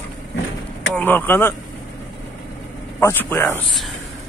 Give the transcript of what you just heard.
Oldi orqani ochib qo'yamiz.